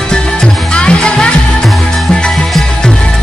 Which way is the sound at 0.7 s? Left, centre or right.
Left.